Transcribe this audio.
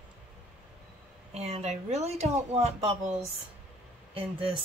And I really don't want bubbles in this.